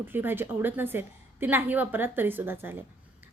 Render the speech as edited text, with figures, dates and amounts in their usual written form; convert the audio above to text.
कुठली भाजी आवडत नसेल ती नाही वापरत तरीसुद्धा चालेल.